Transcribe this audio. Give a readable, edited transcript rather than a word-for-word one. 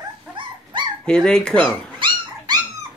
Here they come.